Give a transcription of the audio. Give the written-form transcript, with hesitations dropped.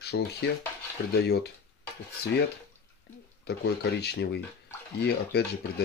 Шелухе придает цвет такой коричневый и опять же придает.